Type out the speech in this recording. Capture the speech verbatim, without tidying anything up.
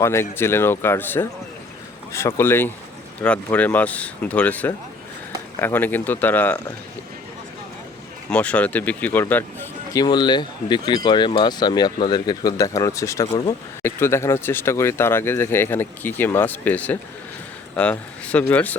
অনেক জেলে নৌকা আসছে, সকলেই রাত ভরে মাছ ধরেছে। এখনই কিন্তু তারা মশারিতে বিক্রি করবে। আর কী মূল্যে বিক্রি করে মাছ আমি আপনাদেরকে একটু দেখানোর চেষ্টা করব। একটু দেখানোর চেষ্টা করি তার আগে দেখে এখানে কি কি মাছ পেয়েছে। So viewers.